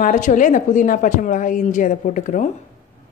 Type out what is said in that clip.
அரைச்சோலே அந்த புதினா, பச்சை மிளகாய், இஞ்சி அதை போட்டுக்கிறோம்.